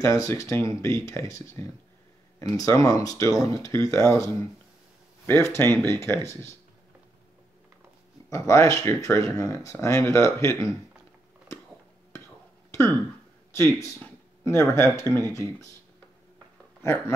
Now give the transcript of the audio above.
2016 B cases in. And some of them still on the 2015 B cases. Last year treasure hunts, I ended up hitting 2 Jeeps. Never have too many Jeeps. That